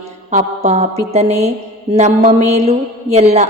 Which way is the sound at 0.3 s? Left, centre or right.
Right.